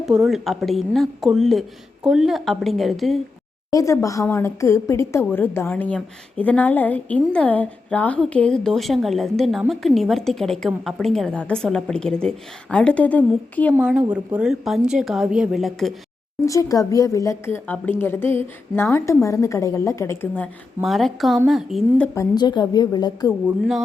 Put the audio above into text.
பொருள் அப்படின்னா கொள்ளு. கொள்ளு அப்படிங்கிறது கேது பகவானுக்கு பிடித்த ஒரு தானியம். இதனால் இந்த ராகு கேது தோஷங்கள்லேருந்து நமக்கு நிவர்த்தி கிடைக்கும் அப்படிங்கிறதாக சொல்லப்படுகிறது. அடுத்தது முக்கியமான ஒரு பொருள் பஞ்சகாவிய விளக்கு. பஞ்சகவ்ய விளக்கு அப்படிங்கிறது நாட்டு மருந்து கடைகளில் கிடைக்குங்க. மறக்காமல் இந்த பஞ்சகவ்ய விளக்கு ஒன்றா.